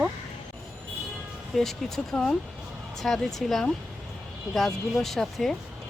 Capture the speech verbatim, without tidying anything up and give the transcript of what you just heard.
বেশ কিছুক্ষণ ছাদে ছিলাম গাছগুলোর সাথে।